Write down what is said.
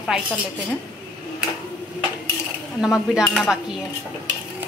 Fry कर लेते हैं। नमक भी डालना बाकी है।